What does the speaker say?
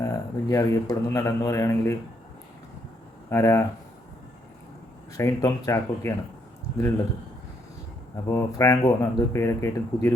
വലിയ അറിയപ്പെടുന്ന നടൻ എന്ന് പറയുകയാണെങ്കിൽ ആരാ? ഷൈൻ ടോം ചാക്കോക്കെയാണ് ഇതിലുള്ളത്. അപ്പോൾ ഫ്രാങ്കോ എന്നത് പേരൊക്കെ ആയിട്ട് പുതിയൊരു.